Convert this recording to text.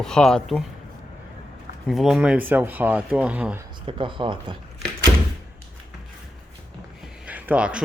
Хату. Вломився в хату. Ага, ось така хата. Так, що